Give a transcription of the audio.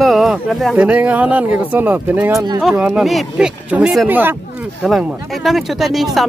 Penang hanan ke koson lo, penang han mi chu hanan. Mepik, chomesen ma. Kalang ma. Ekdom chuta ning sam.